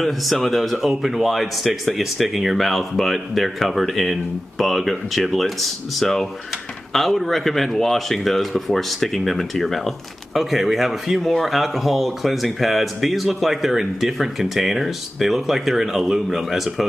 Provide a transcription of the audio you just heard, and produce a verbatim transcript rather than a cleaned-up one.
Some of those open wide sticks that you stick in your mouth, but they're covered in bug giblets. So I would recommend washing those before sticking them into your mouth. Okay, we have a few more alcohol cleansing pads. These look like they're in different containers. They look like they're in aluminum as opposed